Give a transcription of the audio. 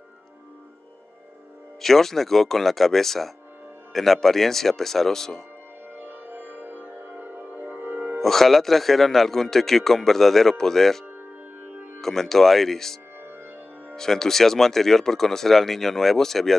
George negó con la cabeza, en apariencia pesaroso. Ojalá trajeran algún TQ con verdadero poder, comentó Iris. Su entusiasmo anterior por conocer al niño nuevo se había